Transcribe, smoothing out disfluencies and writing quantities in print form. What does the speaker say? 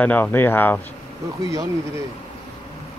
No, 你好。会咬你的嘞。